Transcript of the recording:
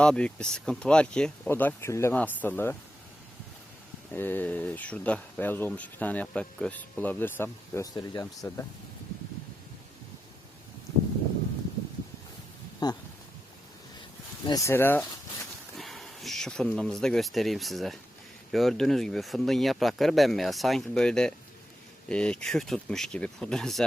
Daha büyük bir sıkıntı var ki o da külleme hastalığı. Şurada beyaz olmuş bir tane yaprak bulabilirsem göstereceğim size de. Heh. Mesela şu fındığımızı da göstereyim size. Gördüğünüz gibi fındığın yaprakları bembeyaz. Sanki böyle küf tutmuş gibi, pudra.